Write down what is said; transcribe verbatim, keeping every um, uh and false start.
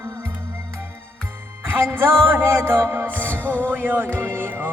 간절해도 소용이.